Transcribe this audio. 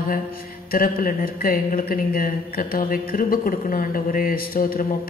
திறப்புல நிற்க எங்களுக்கு நீங்க கர்த்தாவே கிருபை கொடுக்கணும் ஆண்டவரே. ஸ்தோத்திரம்.